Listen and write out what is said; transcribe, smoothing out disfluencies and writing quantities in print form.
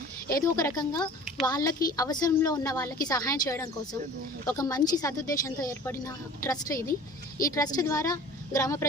ఏదో ఒక రకంగా వాళ్ళకి అవసరంలో ఉన్న వాళ్ళకి సహాయం చేయడం కోసం ఒక మంచి సదుద్దేశంతో ఏర్పడిన ట్రస్ట్ ఇది. ఈ ట్రస్ట్ ద్వారా గ్రామ.